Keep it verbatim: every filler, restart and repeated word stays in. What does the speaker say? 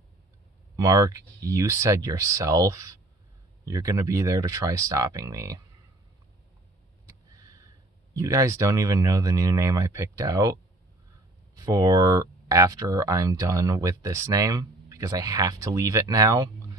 Mark, you said yourself you're gonna be there to try stopping me. You guys don't even know the new name I picked out for after I'm done with this name, because I have to leave it now.